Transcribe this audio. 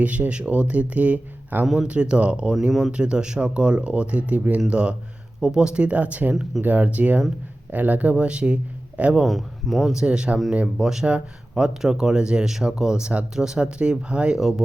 বিশেষ অতিথি, আমন্ত্রিত ও নিমন্ত্রিত সকল অতিথিবৃন্দ উপস্থিত আছেন, গার্জিয়ান, এলাকাবাসী এবং মঞ্চের সামনে বসা অত্র কলেজের সকল ছাত্রছাত্রী ভাই ও।